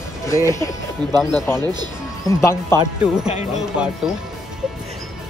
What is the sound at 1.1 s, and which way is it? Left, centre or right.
Speech, centre.